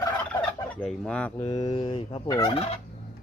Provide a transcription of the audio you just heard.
ใหญ่มากเลยครับผม